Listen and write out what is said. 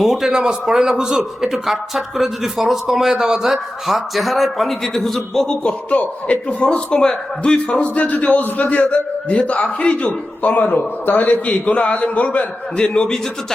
মোটে নামাজ পড়ে না হুজুর, একটু কাটছাট করে যদি ফরজ কমায় দেওয়া যায়, হাত চেহারায় পানি দিতে হুজুর বহু কষ্ট, একটু ফরজ কমায় দুই ফরজ দিয়ে যদি ওজুটা দিয়ে দেয়, যেহেতু আখিরি যুগ কমানো, তাহলে কি কোন আলেম বলবেন যে নবীজি তো